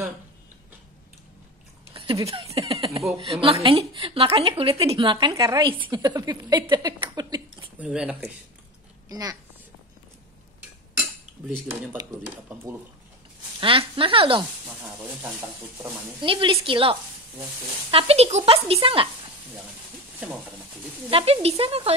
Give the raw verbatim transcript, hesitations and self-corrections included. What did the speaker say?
Lebih pahit. Empuk, makanya makanya kulitnya dimakan karena isinya lebih pahit dari kulit. Bener-bener enak guys. Enak. Beli sekilonya empat puluh, delapan puluh. Hah, mahal dong. Mahal, pokoknya santang super manis. Ini beli sekilo. Ya, sekilo. Tapi dikupas bisa nggak? Jangan. Saya mau makan sama kulit. Tapi bisa nggak kalau